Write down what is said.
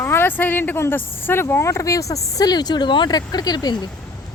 చాలా సైలెంట్గా ఉంది అస్సలు. వాటర్ వేవ్స్ అస్సలు చూడు, వాటర్ ఎక్కడికి వెళ్ళిపోయింది.